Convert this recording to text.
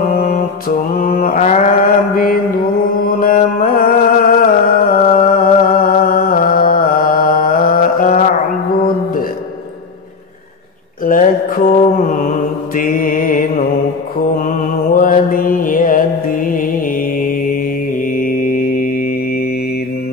أنتم عابدون ما أعبد. لكم دينكم ولي دين.